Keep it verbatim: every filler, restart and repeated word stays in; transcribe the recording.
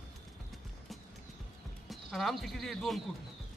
आणि आमचे किती? दोन कोटी.